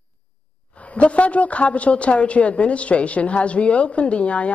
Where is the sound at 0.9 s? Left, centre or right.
Left.